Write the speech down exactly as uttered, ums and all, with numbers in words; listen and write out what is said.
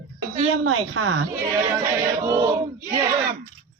เยี่ยมหน่อยค่ะ เยี่ยม